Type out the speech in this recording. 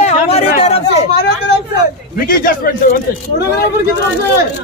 हमारी तरफ से, हमारे तरफ से। Vicky, just one second. Photographer की तरफ से।